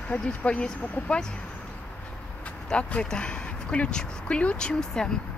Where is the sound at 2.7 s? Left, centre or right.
Left.